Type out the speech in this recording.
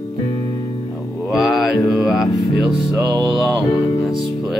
Why do I feel so alone in this place?